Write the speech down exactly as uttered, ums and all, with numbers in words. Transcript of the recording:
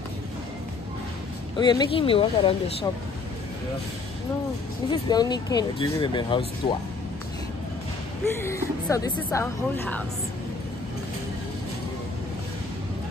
Oh, you're making me walk around the shop. Yeah. No, this is the only can. We're giving them a house tour. So this is our whole house.